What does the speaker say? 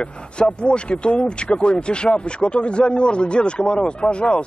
Сапожки, тулупчик какой-нибудь и шапочку, а то ведь замерзну, Дедушка Мороз, пожалуйста.